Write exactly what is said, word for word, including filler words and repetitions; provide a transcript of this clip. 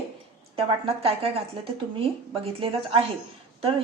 त्या वाटणात काय काय घातलं ते तुम्ही बघितलेलंच आहे. तर.